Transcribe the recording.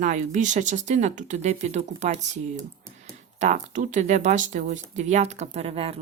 Знаю, більша частина тут іде під окупацією. Так, тут іде, бачите, ось дев'ятка перевернута.